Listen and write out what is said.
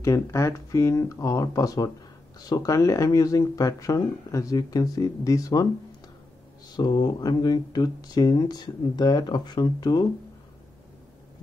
Can add pin or password. So currently I'm using pattern, as you can see this one. So I'm going to change that option to